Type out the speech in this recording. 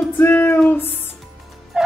Deus!